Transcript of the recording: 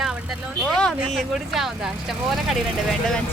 ഓ, നീയും കൂടി ചാവുന്നതാ. ഇഷ്ടംപോലെ കടികളുണ്ട്, വേണ്ട.